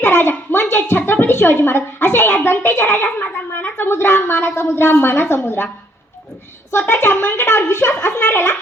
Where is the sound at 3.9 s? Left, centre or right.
Left.